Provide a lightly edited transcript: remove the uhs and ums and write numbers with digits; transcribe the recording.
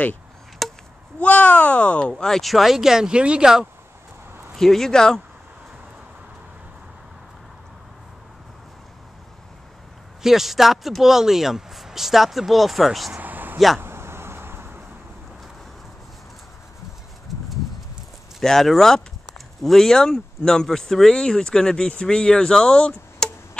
Whoa! All right, try again. Here you go. Here you go. Here, stop the ball, Liam. Stop the ball first. Yeah. Batter up. Liam, number 3, who's going to be 3 years old.